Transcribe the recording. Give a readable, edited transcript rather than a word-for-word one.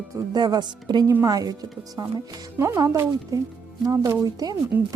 де вас приймають тут саме. Ну, треба уйти. Надо уйти.